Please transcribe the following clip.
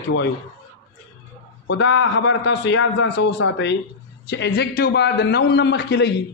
کې وایو. خو دا خبر تاسو یاد ځان سره وساتئ چې adjective به د noun نه مخکې لګي.